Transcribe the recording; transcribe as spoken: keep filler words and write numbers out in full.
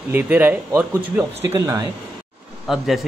लेते रहे और कुछ भी ऑब्स्टिकल ना आए। अब जैसे।